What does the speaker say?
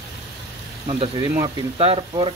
Nos decidimos a pintar porque